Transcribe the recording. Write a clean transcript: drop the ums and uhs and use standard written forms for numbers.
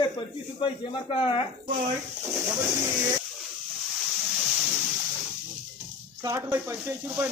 25 रुपये, जे मार्का 60 रुपये, 85 रुपये.